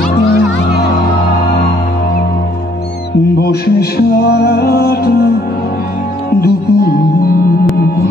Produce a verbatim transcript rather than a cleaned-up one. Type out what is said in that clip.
বসে সারাটা দুপুর।